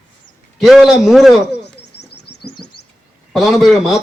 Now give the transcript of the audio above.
ಕೇವಲ 3 ಫಲಾನುಭವಿಗಳು ಮಾತ್ರ.